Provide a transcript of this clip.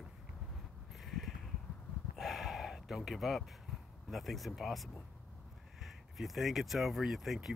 Don't give up. Nothing's impossible. If you think it's over, you think you